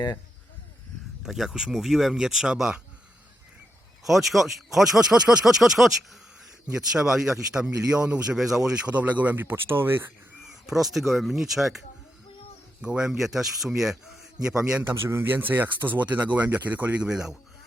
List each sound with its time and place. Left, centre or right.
1.2 s speech: centre
4.0 s speech: centre
8.9 s speech: centre
10.4 s speech: centre
12.8 s speech: centre
14.8 s speech: right; by 17.3 s centre